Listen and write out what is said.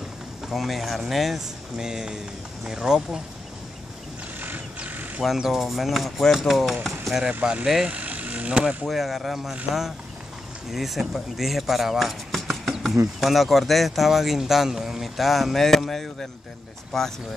Con mi arnés, mi ropa. Cuando menos acuerdo me resbalé y no me pude agarrar más nada y dije para abajo. Cuando acordé estaba guindando en mitad, medio del espacio.